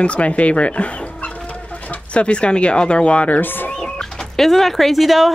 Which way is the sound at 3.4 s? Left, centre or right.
Left.